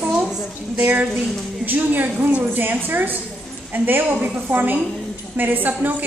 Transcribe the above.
They're the junior Ghungroo dancers, and they will be performing Mere Sapno Ke.